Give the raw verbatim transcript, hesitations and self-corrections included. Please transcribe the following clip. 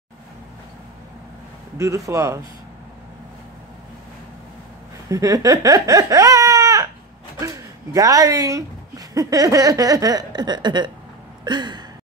Do the floss. Got him.